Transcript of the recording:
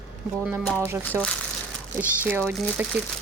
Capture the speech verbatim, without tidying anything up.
Бо нема вже все. Ще одні такі.